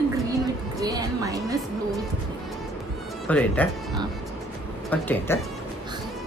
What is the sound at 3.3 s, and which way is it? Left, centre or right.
Speech, centre.